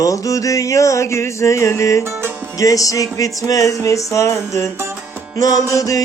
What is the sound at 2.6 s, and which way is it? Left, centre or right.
Music, left.